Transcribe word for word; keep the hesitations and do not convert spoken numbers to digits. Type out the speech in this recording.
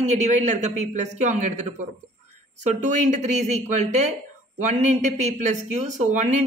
இங்கே டிவைடில் இருக்க B plus Q அங்கே எடுத்துகிட்டு போகிறோம். So two into three is equal to one into p plus q. So one into.